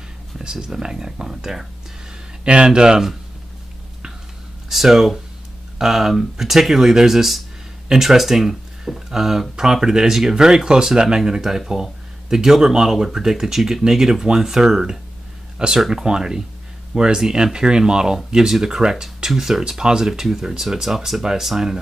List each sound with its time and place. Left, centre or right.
0.4 s speech: centre
2.4 s speech: right
4.6 s speech: centre